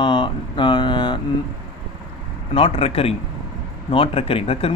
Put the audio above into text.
Not recurring. Not recurring. Recurring.